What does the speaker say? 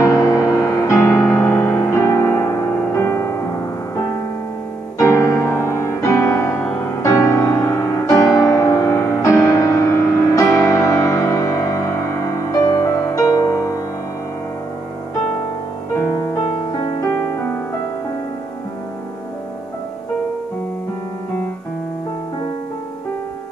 (no speech)